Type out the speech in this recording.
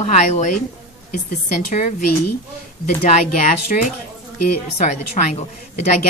Hyoid is the center V. The digastric, the triangle. The